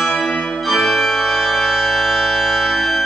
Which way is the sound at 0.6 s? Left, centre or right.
Centre.